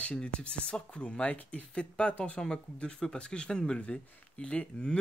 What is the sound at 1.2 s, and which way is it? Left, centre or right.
Speech, left.